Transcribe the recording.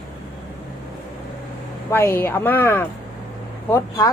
ไว้เอามา หดผัก